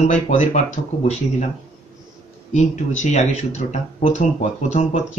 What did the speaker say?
By পদের পার্থক্য বসিয়ে দিলাম, ইন্টু সেই আগের সূত্রটা, প্রথম পদ, প্রথম পদ কি?